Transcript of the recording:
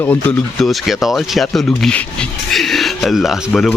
Akong tulog to. Kaya tawal siya tulog. Ang lakas ba naman?